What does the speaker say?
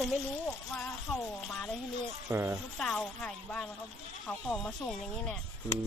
ไม่รู้ว่าเขามาได้ที่นี่ เออ ลูกสาวขายอยู่บ้านเขาของมาส่งอย่างนี้เนี่ย